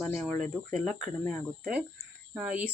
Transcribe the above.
ಒಳ್ಳೆಯದು, ಎಲ್ಲ ಕಡಿಮೆ ಆಗುತ್ತೆ. ಈ.